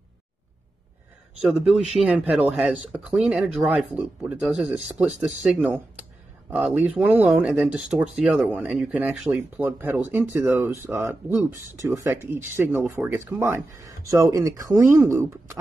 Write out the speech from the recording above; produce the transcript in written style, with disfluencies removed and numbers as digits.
So the Billy Sheehan pedal has a clean and a drive loop. What it does is it splits the signal, leaves one alone, and then distorts the other one. And you can actually plug pedals into those loops to affect each signal before it gets combined. So in the clean loop,